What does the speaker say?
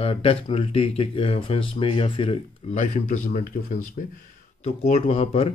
Death penalty के offence में या फिर लाइफ इम्प्रिजनमेंट के ऑफेंस में, तो कोर्ट वहाँ पर।